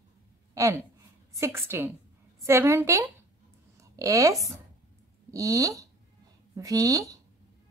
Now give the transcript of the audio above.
N, 16. 17, S E V.